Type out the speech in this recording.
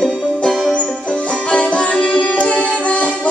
I wonder, I